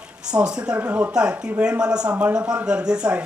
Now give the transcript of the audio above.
संस्थेतर्फे होत आहेत, ती वेळ मला सांभाळणं फार गरजेचं आहे.